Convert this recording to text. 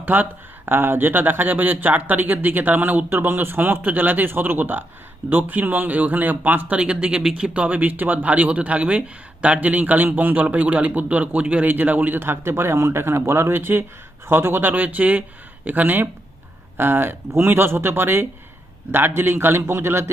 অর্থাৎ যেটা দেখা যাবে যে 4 তারিখের দিকে, তার মানে উত্তরবঙ্গের সমস্ত জেলাতেই সতর্কতা। দক্ষিণবঙ্গে ওখানে 5 তারিখের দিকে বিক্ষিপ্তভাবে বৃষ্টিপাত ভারী হতে থাকবে। দার্জিলিং, কালিম্পং, জলপাইগুড়ি, আলিপুরদুয়ার, কোচবিহার এই জেলাগুলিতে থাকতে পারে, এমনটা এখানে বলা রয়েছে। সতর্কতা রয়েছে এখানে ভূমিধস হতে পারে দার্জিলিং, কালিম্পং জেলাতে।